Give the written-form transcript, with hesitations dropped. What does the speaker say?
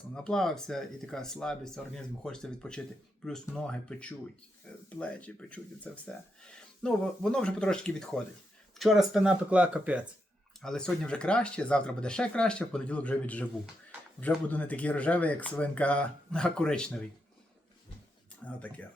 Наплавався, і така слабість, організм хочеться відпочити. Плюс ноги печуть, плечі печуть, і це все. Ну, воно вже потрошки відходить. Вчора спина пекла капець. Але сьогодні вже краще, завтра буде ще краще, в понеділок вже відживу. Вже буду не такий рожевий, як свинка, а коричневий. Отаке.